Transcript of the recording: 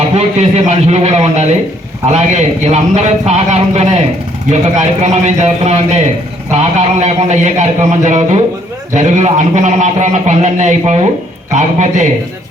Support చేసే మనుషులు కూడా ఉండాలి. అలాగే వీళ్ళందరూ సహకారంతోనే ఈ యొక్క కార్యక్రమం ఏం జరుగుతున్నామంటే సహకారం లేకుండా ఏ కార్యక్రమం జరగదు. అనుకున్న మాత్రాన పనులన్నీ అయిపోవు. కాకపోతే.